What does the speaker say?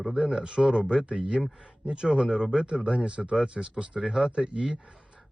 Родини. Що робити їм? Нічого не робити в даній ситуації, спостерігати і.